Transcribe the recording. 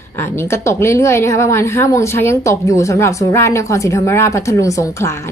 นี่ก็ตกเรื่อยๆนะคะประมาณ5โมงเช้ายังตกอยู่สำหรับสุราษฎร์นครศรีธรรมราชพัทลุงสงขลา